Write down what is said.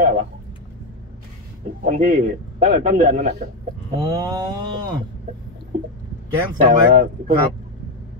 ไหร่วะ วันที่ตั้งแต่ต้นเดือนนั่นแหละ อ๋อ แจ้งความไว้ครับ